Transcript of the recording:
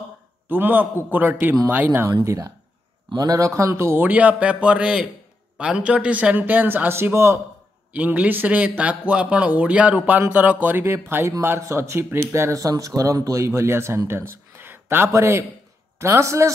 ତୁମ କୁକୁରଟି ମାଇନା ଅଣ୍ଡିରା। ମନେ ରଖନ୍ତୁ, ଓଡ଼ିଆ ପେପରରେ ପାଞ୍ଚଟି ସେଣ୍ଟେନ୍ସ ଆସିବ ଇଂଲିଶରେ, ତାକୁ ଆପଣ ଓଡ଼ିଆ ରୂପାନ୍ତର କରିବେ। 5 ମାର୍କସ୍ ଅଛି, ପ୍ରିପାରେସନ୍ସ କରନ୍ତୁ ଏଇଭଳିଆ ସେଣ୍ଟେନ୍ସ। ତାପରେ ଟ୍ରାନ୍ସଲେସନ୍।